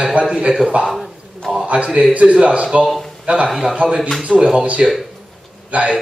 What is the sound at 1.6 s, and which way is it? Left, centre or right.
A man's voice, right.